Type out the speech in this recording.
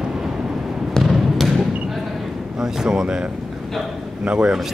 あの人もね、名古屋の人。